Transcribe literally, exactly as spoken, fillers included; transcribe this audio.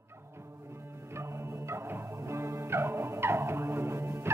(no speech)